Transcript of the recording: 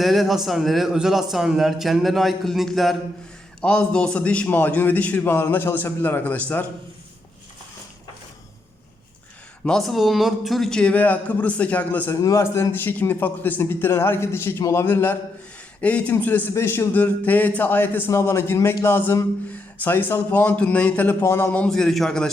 Devlet hastaneleri, özel hastaneler, kendilerine ait klinikler, az da olsa diş macunu ve diş firmalarında çalışabilirler arkadaşlar. Nasıl olunur? Türkiye veya Kıbrıs'taki arkadaşlar üniversitelerin diş hekimliği fakültesini bitiren herkes diş hekimi olabilirler. Eğitim süresi 5 yıldır. TYT, AYT sınavlarına girmek lazım. Sayısal puan türünden yeterli puan almamız gerekiyor arkadaşlar.